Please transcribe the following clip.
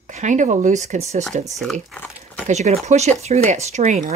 Kind of a loose consistency, because you're going to push it through that strainer.